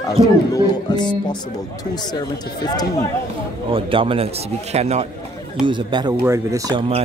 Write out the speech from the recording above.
As low as possible. 2 serving to 15. Oh, dominance. We cannot use a better word with this young man.